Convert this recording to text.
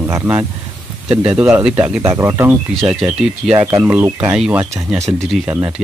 Karena cenda itu kalau tidak kita kerodong bisa jadi dia akan melukai wajahnya sendiri karena dia